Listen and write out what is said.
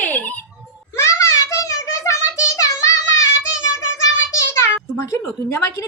মামা, তুই নতুন জামা দিয়ে দাও। মামা, তুই নতুন জামা দিয়ে দাও। তোমাকে নতুন জামা কিনে।